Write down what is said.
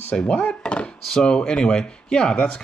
Say what? So anyway, yeah, that's